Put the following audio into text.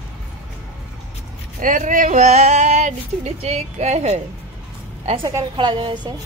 अरे वाह, डिचुक डिचुक है। ऐसा करके खड़ा जाओ, ऐसे।